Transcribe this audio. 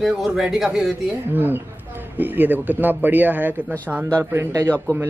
और वैरायटी काफ़ी होती है। ये देखो कितना बढ़िया है, कितना शानदार प्रिंट है जो आपको मिल।